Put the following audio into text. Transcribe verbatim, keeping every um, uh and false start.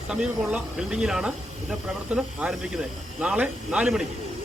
സമീപമുള്ള ബിൽഡിങ്ങിലാണ് ഇത് പ്രവർത്തനം ആരംഭിക്കുന്നത്, നാളെ നാല് മണിക്ക്.